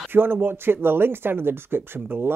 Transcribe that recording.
If you want to watch it, the link's down in the description below.